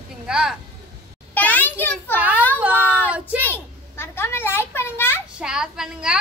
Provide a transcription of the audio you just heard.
Thank you for watching. மறக்காம like பண்ணுங்க, share பண்ணுங்க.